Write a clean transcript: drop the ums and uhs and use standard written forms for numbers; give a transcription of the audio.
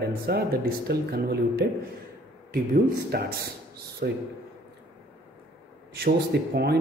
Densa, the distal convoluted tubule starts. So it shows the point.